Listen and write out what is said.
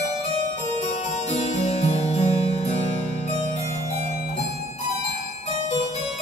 (no speech)